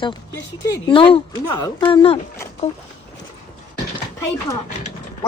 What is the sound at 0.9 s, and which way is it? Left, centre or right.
Speech, centre.